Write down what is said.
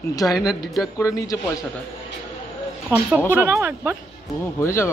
জানি না, ডিডাক্ট করে নিয়েছে পয়সাটা। কনফার্ম করে নাও একবার। ও হয়ে যাবে।